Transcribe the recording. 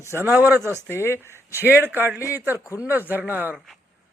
जनावरच असते. छेड काढली तर खुन्नस धरणार.